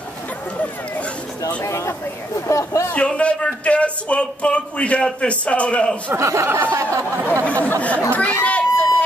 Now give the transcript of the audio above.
You'll never guess what book we got this out of. Green Eggs and